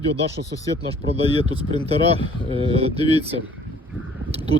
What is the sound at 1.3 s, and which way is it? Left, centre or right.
Speech, centre.